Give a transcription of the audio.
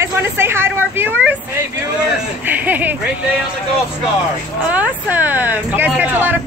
Guys want to say hi to our viewers? Hey viewers! Hey. Great day on the Gulfstar. Awesome. You guys catch a lot of